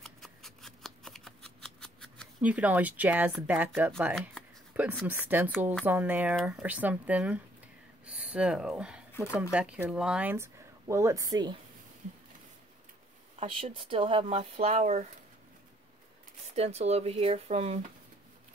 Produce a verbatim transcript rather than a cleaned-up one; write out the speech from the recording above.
You can always jazz the back up by putting some stencils on there or something. So, what's on the back here? Lines. Well, let's see. I should still have my flower stencil over here from